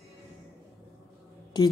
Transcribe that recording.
T.